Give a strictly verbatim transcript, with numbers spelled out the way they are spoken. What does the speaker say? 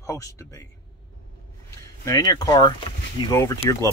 Supposed to be. Now in your car, you go over to your glove.